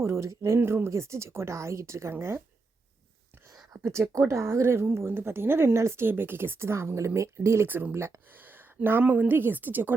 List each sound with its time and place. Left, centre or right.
0.0 s speech: right
3.8 s a woman's voice: right
8.4 s a woman's voice: right